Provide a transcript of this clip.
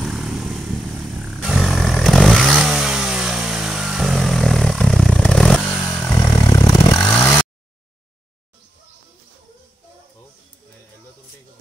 ඔව්. නෑ ඇල් වතුරට ඒක.